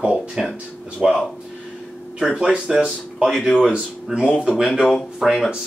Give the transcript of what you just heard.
Tint as well. To replace this, all you do is remove the window frame itself.